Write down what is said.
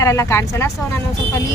ಎಲ್ಲ ಕಾಣಿಸಲ್ಲ. ಸೊ ನಾನು ಸ್ವಲ್ಪ.